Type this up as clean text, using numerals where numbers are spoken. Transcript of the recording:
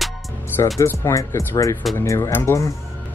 So at this point, it's ready for the new emblem.